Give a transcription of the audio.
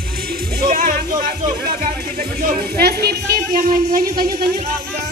Ya, skip, skip, yang lanjut, lanjut, lanjut, lanjut.